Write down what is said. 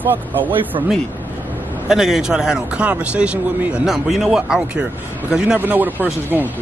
Fuck away from me. That nigga ain't trying to have no conversation with me or nothing. But you know what? I don't care. Because you never know what a person's going through.